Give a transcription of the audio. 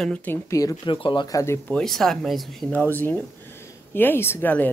No tempero pra eu colocar depois, sabe? Mais no finalzinho. E é isso, galera.